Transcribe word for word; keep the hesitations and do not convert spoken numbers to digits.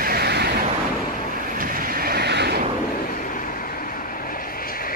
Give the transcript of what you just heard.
(no speech)